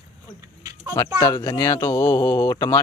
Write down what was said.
मटर, धनिया तो ओ हो हो, टमाटर।